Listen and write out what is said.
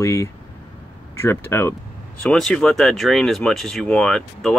Dripped out. So once you've let that drain as much as you want, the